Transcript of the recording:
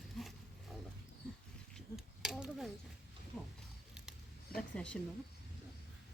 Oldu. Oldu bence. Oldu. Bırak sen şimdi onu.